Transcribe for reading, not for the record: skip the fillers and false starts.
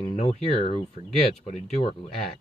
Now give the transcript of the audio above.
No hearer who forgets, but a doer who acts.